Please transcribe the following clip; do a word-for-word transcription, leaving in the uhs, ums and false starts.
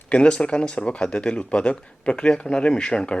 केंद्र सरकारनं सर्व खाद्यतेल उत्पादक, प्रक्रिया करणारे, मिश्रण.